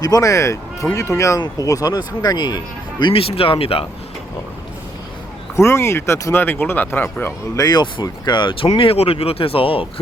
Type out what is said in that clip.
이번에 경기 동향 보고서는 상당히 의미심장합니다. 고용이 일단 둔화된 걸로 나타났고요. Layoff, 그러니까 정리해고를 비롯해서.